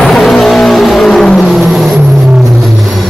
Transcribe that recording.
(no speech)